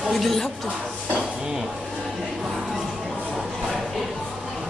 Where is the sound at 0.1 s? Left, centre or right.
Centre.